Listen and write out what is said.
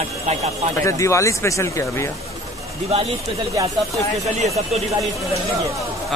अच्छा, दिवाली स्पेशल क्या है भैया? दिवाली स्पेशल क्या, सब तो स्पेशल ही है, सब तो दिवाली स्पेशल है।